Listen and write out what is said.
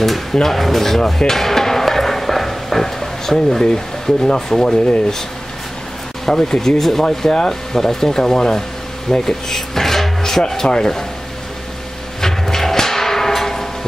The nut was hit. It seemed to be good enough for what it is. Probably could use it like that, but I think I want to make it shut tighter.